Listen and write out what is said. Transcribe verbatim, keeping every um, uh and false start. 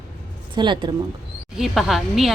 चला तर मग, हे पहा, मी.